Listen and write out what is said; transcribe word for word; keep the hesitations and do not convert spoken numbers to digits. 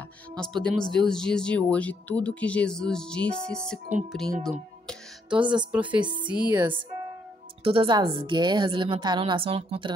Nós podemos ver os dias de hoje, tudo que Jesus disse se cumprindo. Todas as profecias, todas as guerras levantarão nação contra